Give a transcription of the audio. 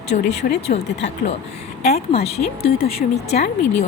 জোরে সোরে চলতে থাকলো। এক মাসে 2.4 মিলিয়ন।